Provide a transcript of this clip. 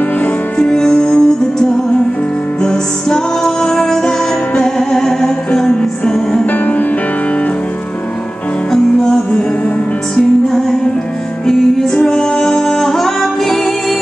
Through the dark, the star that beckons them. A mother tonight is rocking.